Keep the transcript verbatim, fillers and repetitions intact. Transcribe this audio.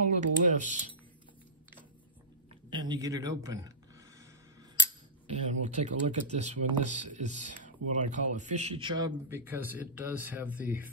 Little lifts and you get it open. And we'll take a look at this one. This is what I call a fishy chub because it does have the